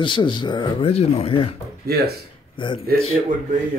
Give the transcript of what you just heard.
This is original here. Yes. It would be.